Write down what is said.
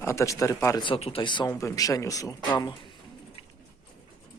A te cztery pary, co tutaj są, bym przeniósł tam.